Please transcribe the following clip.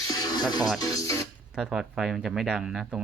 ถ้าถอดไฟมันจะไม่ดังนะตรง